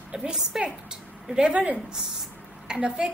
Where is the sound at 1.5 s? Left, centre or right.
Right.